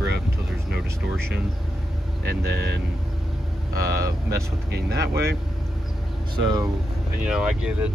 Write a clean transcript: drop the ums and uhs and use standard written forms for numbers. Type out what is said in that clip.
Up until there's no distortion, and then mess with the gain that way. So, you know, I give it